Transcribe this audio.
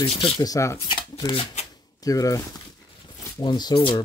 Took this out to give it a once over.